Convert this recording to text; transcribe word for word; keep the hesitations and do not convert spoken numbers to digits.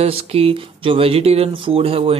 की जो vegetarian food है वो।